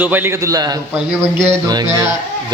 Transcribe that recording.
झोप आली का तुला? झोपायली म्हणजे झोप्या.